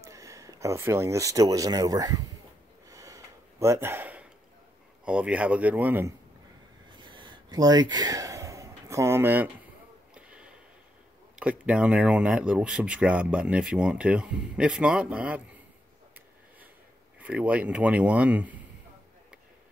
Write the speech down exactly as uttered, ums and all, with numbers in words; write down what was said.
I have a feeling this still isn't over. But all of you have a good one, and like, comment, click down there on that little subscribe button if you want to. If not, I'd free white and twenty-one.